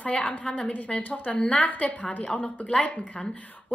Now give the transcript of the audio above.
Feierabend haben, damit ich meine Tochter nach der Party auch noch begleiten kann.